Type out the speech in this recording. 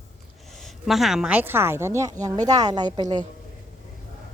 มาหาไม้ขายแล้วเนี่ยยังไม่ได้อะไรไปเลย